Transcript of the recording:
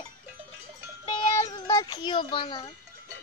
Beyaz bakıyor bana.